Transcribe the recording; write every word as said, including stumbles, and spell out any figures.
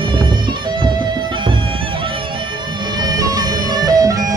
(no speech)